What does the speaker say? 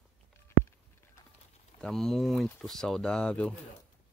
Tá muito saudável.